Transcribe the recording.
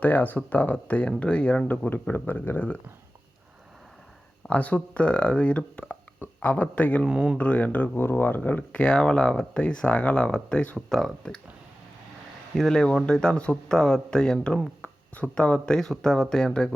அசுத்த அவத்தை என்று இரண்டு குறிப்பிடப்படுகிறது. அசுத்த அது அவத்தைகள் மூன்று என்று கூறுவார்கள். கேவல அவத்தை, சகல அவத்தை, சுத்த அவத்தை. இதில் ஒன்றைத்தான் சுத்த அவத்தை என்றும் சுத்தவத்தை சுத்தவத்தை என்றே.